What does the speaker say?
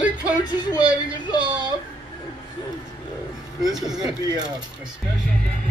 The coach's wedding is off. This isn't the special.